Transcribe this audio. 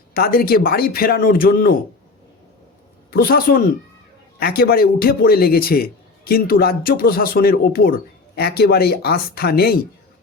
তাদেরকে বাড়ি ফেরানোর জন্য প্রশাসন একেবারে উঠে পড়ে লেগেছে, কিন্তু রাজ্য প্রশাসনের ওপর একেবারেই আস্থা নেই।